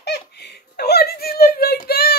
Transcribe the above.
Why does he look like that?